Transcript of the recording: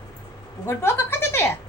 उघड डोकं खाते ते.